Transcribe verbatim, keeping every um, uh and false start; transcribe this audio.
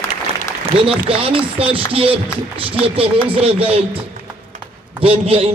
Wenn Afghanistan stirbt, stirbt auch unsere Welt. Wenn wir in